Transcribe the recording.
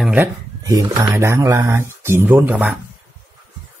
Đèn led hiện tại đang là 9V các bạn.